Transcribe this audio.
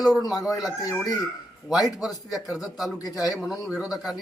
वरून मागवावी लागते. एवढी वाईट परिस्थिती या कर्जत तालुक्याची आहे. म्हणून विरोधकांनी.